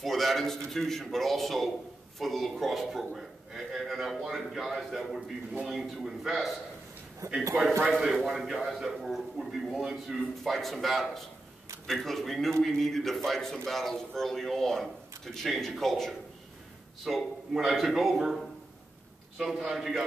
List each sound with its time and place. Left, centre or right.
0.0 s a man's voice: centre
7.2 s a man's voice: right
8.0 s a man's voice: centre